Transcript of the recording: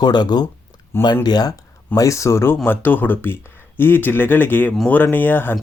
ಕೊಡಗು, ಮಂಡ್ಯ, ಮೈಸೂರು ಮತ್ತು ಉಡುಪಿ ಈ ಜಿಲ್ಲೆಗಳಿಗೆ ಮೂರನೆಯ ಹಂತದ.